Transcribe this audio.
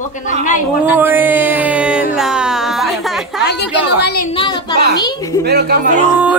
Que no es nada importante. ¡Huela! Alguien que no vale nada para mí. Pero camarón.